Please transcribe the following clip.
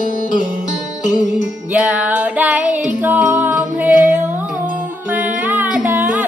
Giờ đây con hiểu má đã.